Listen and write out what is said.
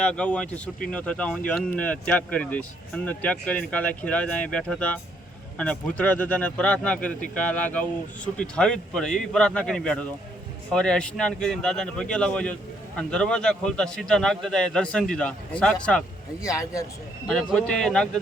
આ ગૌ અહીંથી છૂટી ન થતા હું અન્ન ત્યાગ કરી દઈશ. અન્ન ત્યાગ કરીને કાલે આખી રાત અહીંયા બેઠા હતા અને ભૂતરા દાદાને પ્રાર્થના કરી હતી, કાલ આ ગાઉ છૂટી થવી જ પડે એવી પ્રાર્થના કરીને બેઠો હતો. સવારે સ્નાન કરીને દાદાને પગે લાગવા ગયો અને દરવાજા ખોલતા સીધા નાગદાદાએ દર્શન દીધા સાક્ષાત. હજી હાજર છે. અને પોતે નાગદાદા.